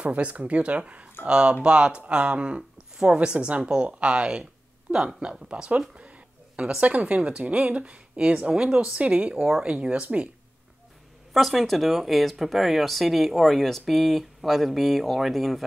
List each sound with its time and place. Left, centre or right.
0.0 s speech: right
5.5 s a sound: right
6.8 s speech: right
8.4 s speech: centre
11.3 s speech: centre